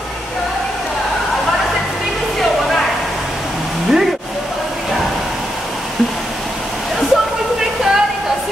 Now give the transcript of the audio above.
Mecânica. Agora você desliga o seu, Monark. Desliga? Eu vou desligar. Eu sou muito mecânica.